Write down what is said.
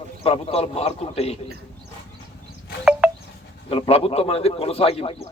ప్రభుత్వాలు మారుతుంటాయి. ఇక్కడ ప్రభుత్వం అనేది కొనసాగింపు.